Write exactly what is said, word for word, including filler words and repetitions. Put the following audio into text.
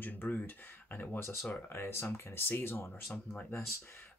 Brewed, and it was a sort of uh, some kind of saison or something like this.